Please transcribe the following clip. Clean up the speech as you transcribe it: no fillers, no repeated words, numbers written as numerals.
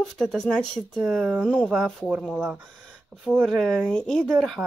Это значит новая формула. For ieder.